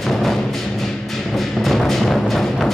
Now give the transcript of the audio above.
(no speech)